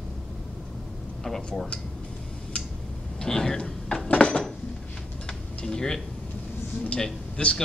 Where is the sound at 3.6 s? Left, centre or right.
Left.